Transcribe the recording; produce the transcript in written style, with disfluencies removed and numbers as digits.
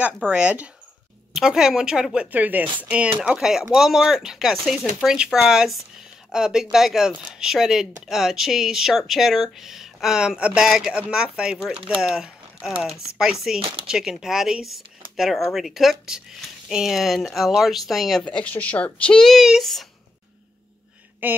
Got bread. Okay, I'm going to try to whip through this. And, okay, at Walmart, got seasoned French fries, a big bag of shredded cheese, sharp cheddar, a bag of my favorite, the spicy chicken patties that are already cooked, and a large thing of extra sharp cheese.